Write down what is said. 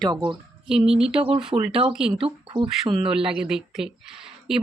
টগর। এই মিনি টগর ফুলটাও কিন্তু খুব সুন্দর লাগে দেখতে।